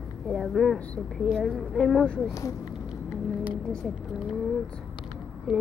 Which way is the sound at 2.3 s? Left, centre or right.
Left.